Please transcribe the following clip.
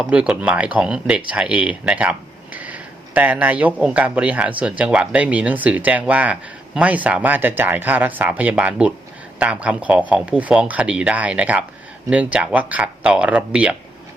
ด้วยกฎหมายของเด็กชาย A นะครับ แต่นายกองค์การบริหารส่วนจังหวัดได้มีหนังสือแจ้งว่าไม่สามารถจะจ่ายค่ารักษาพยาบาลบุตร ตามคำขอของผู้ฟ้องคดีได้นะครับ เนื่องจากว่าขัดต่อระเบียบ